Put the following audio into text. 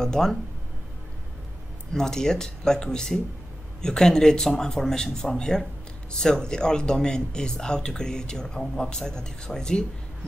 Done. Not yet, like we see. You can read some information from here. So the old domain is how to create your own website at XYZ.